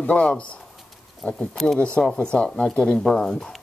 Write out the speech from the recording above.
Gloves. I can peel this off without not getting burned.